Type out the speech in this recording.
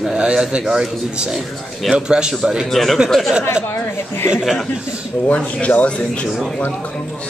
I think Ari can do the same. Yeah. No pressure, buddy. Yeah, no pressure. High bar right there. Yeah. Well, weren't you jealous? Didn't you want clones?